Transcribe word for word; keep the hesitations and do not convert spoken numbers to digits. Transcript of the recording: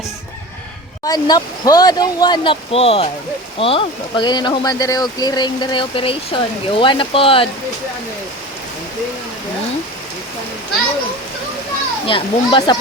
One na pod, oh, one na pod. Oh, pag ini na human dire og clearing dire operation, giuwan na pod. Hmm? Ya, bomba sa.